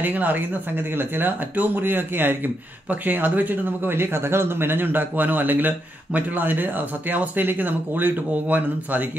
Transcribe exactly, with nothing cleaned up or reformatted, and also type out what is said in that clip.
കാര്യങ്ങൾ അറിയുന്ന സംഗതികൾ ചില അറ്റവും മുറിയൊക്കെ ആയിരിക്കും. പക്ഷേ അത് വെച്ചിട്ട് നമുക്ക് വലിയ കഥകളൊന്നും മെനഞ്ഞുണ്ടാക്കുവാനോ അല്ലെങ്കിൽ മറ്റുള്ള അതിന്റെ സത്യാവസ്ഥയിലേക്ക് നമുക്ക് ഊളിയിട്ട് പോകുവാനൊന്നും സാധിക്കും.